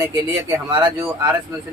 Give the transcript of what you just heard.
के लिए कि हमारा जो RS।